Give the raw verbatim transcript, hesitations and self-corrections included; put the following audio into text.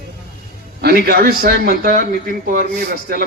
आणि गावित साहेब म्हणतात, नितीन पवारनी रस्त्याला.